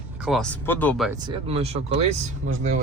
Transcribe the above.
Клас, подобається. Я думаю, що колись, можливо,